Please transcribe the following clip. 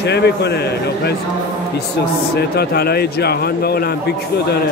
چه می‌کنه؟ لوپز 23 تا طلای جهان و المپیک رو داره.